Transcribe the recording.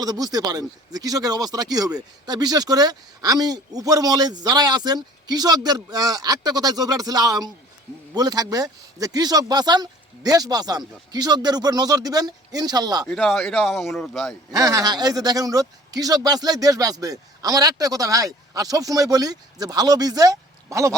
তো বুঝতে পারেন যে কৃষকের অবস্থাটা কি হবে। তাই বিশেষ করে আমি উপর মহলে যারাই আছেন কৃষকদের একটা কথাই জয়পুরহাট ছেলে বলে থাকবে যে কৃষক বাঁচান দেশ বাঁচান, কৃষকদের উপর নজর দিবেন ইনশাল্লাহ। এটা আমার অনুরোধ ভাই। হ্যাঁ হ্যাঁ হ্যাঁ, এই যে দেখেন অনুরোধ, কৃষক বাঁচলেই দেশ বাঁচবে। আমার একটা কথা ভাই, আর সব সময় বলি যে ভালো বীজে ভালো।